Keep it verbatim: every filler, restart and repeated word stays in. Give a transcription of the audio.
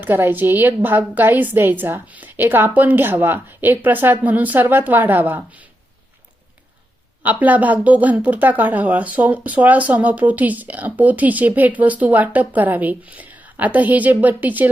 करायचे. एक भाग गाईस द्यायचा, एक आपण घ्यावा, एक प्रसाद म्हणून सर्वात वाढावा. आपला भाग दोघांपुरता काढावा. सो सोळा सोमा पोथी पोथीचे भेटवस्तू वाटप करावे. आता हे जे बट्टीचे.